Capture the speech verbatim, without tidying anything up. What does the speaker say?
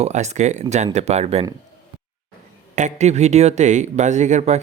আজকে জানতে পারবেন। একটি ভিডিওতেই বাজরিগার পাখি।